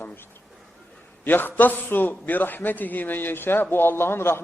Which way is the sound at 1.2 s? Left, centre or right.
Left.